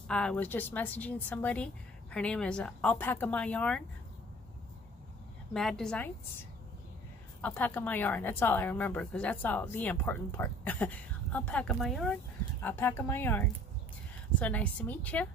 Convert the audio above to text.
I was just messaging somebody. Her name is Alpaca My Yarn, Mad Designs. Alpaca My Yarn. That's all I remember because that's all the important part. Alpaca My Yarn. Alpaca My Yarn. So nice to meet you.